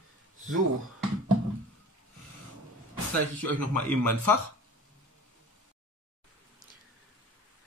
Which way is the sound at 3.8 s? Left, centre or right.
Right.